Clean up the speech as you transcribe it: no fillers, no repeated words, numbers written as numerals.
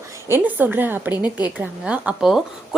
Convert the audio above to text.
என்ன சொல்ற அப்படின்னு கேட்குறாங்க. அப்போ